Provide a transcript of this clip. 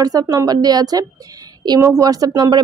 WhatsApp number দেওয়া আছে, imo WhatsApp নাম্বারে।